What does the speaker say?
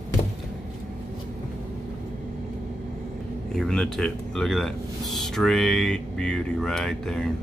Even the tip, look at that. Straight beauty right there.